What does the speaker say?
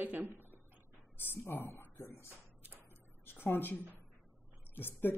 Bacon. Oh my goodness. It's crunchy. It's thick.